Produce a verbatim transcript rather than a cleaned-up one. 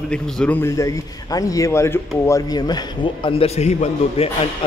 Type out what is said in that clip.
देखने को ज़रूर मिल जाएगी। एंड ये वाले जो O R V M है वो अंदर से ही बंद होते हैं एंड।